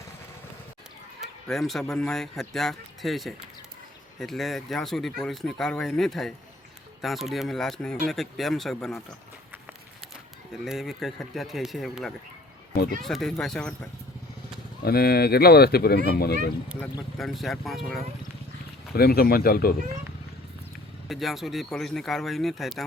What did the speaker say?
પ્રેમ સંબંધમાં એ હત્યા થઈ છે, એટલે જ્યાં સુધી પોલીસની કાર્યવાહી નહીં થાય ત્યાં સુધી અમે લાશ નહીં. અમને કંઈક પ્રેમ સંબંધ હતો, એટલે એવી કંઈક હત્યા થઈ છે એવું લાગે. હતું. સતીશભાઈ સવરભાઈ. અને કેટલા વર્ષથી પ્રેમ સંબંધ હતો એમનો? લગભગ 3, 4, 5 વર્ષ. પ્રેમ સંબંધ ચાલતો હતો. જ્યાં સુધી પોલીસની કાર્યવાહી નહીં થાય ત્યાં.